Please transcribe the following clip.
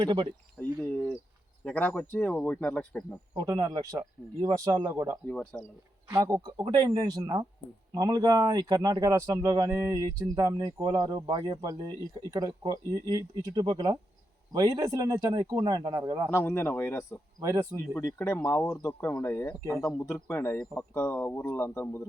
పెట్టుబడి? ఇది ఎకరాకు వచ్చి 1.5 లక్ష పెట్టినాం. 1.5 లక్ష. ఈ వర్షాల్లో కూడా. ఈ వర్షాలలో. నాకు ఒకటే ఇంటెన్షన్, మామూలుగా ఈ కర్ణాటక రాష్ట్రంలో కానీ ఈ చింతామణి, కోలారు, బాగేపల్లి ఇక్కడ ఈ చుట్టుపక్కల వైరస్లు అనేవి చాలా ఎక్కువ ఉన్నాయంటున్నారు కదా. అన్న ఉందేనా వైరస్? వైరస్ ఉంది. ఇప్పుడు ఇక్కడే మా ఊరు తక్కువే ఉన్నాయి, అంతా ముదురుకుపోయినాయి, పక్క ఊర్లో అంతా.